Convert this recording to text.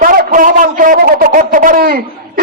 তারেক রহমানকে অবগত করতে পারি।